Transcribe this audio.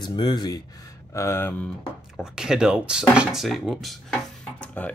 Movie, or Kidults, I should say. Whoops.